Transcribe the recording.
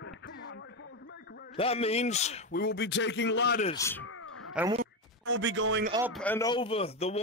That means we will be taking ladders, and we will be going up and over the